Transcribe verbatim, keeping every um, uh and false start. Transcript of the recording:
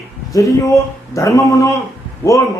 సిరియు ధర్మమును ఓ.